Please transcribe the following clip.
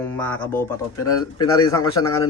Makakabuo pa to. Pinarisan ko siya ng ano.